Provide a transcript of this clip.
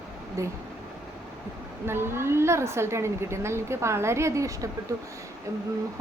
ദേ നല്ല റിസൾട്ടാണ് എനിക്ക് കിട്ടിയത്. എന്നാൽ എനിക്ക് വളരെയധികം ഇഷ്ടപ്പെട്ടു.